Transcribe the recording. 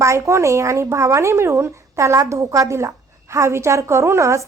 बायकोने आणि भावाने मिळून त्याला धोका दिला. हा विचार करूनच.